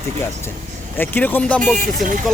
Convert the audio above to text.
থেকে আসছেন। কিরকম দাম বলতেছেন এই কলা?